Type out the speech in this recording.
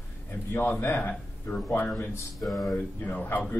And beyond that, the requirements, how good.